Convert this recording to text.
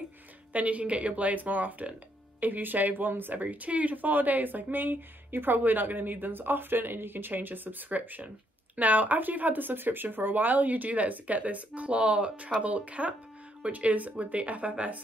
Then you can get your blades more often. If you shave once every 2 to 4 days like me, you're probably not going to need them as often and you can change the subscription. Now, after you've had the subscription for a while, you do get this Claw travel cap, which is with the FFS.